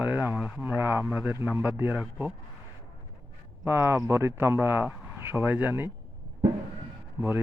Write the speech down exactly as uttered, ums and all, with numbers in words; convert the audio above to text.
আমরা আমাদের নাম্বার দিয়ে রাখবো, বা বড়ি তো আমরা সবাই জানি। বড়ি।